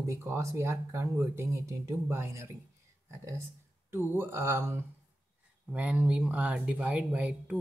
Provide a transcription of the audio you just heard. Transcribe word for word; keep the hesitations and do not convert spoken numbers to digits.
because we are converting it into binary. That is two, um, when we uh, divide by two.